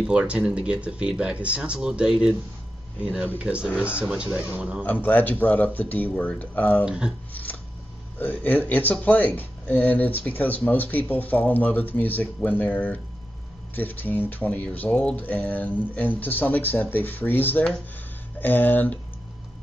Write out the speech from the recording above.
People are tending to get the feedback. It sounds a little dated, because there is so much of that going on. I'm glad you brought up the D word. It's a plague, and it's because most people fall in love with music when they're 15, 20 years old, and to some extent they freeze there. And